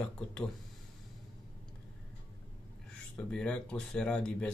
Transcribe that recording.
Tako to. Što bi reklo se radi bez.